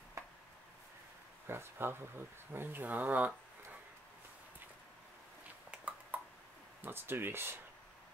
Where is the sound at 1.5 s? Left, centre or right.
Right.